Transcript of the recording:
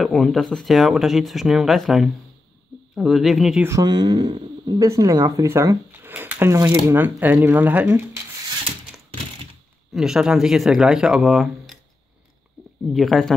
Und das ist der Unterschied zwischen den Reißleinen. Also definitiv schon ein bisschen länger, würde ich sagen. Kann ich nochmal hier nebeneinander halten. Der Starter an sich ist der gleiche, aber die Reißleine